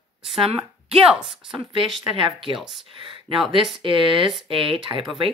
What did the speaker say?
Some gills, some fish that have gills. Now, this is a type of a